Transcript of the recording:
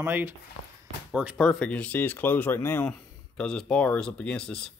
I made. Works perfect. You see it's closed right now because this bar is up against this.